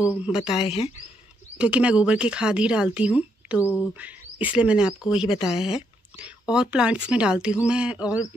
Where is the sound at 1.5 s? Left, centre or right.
Centre.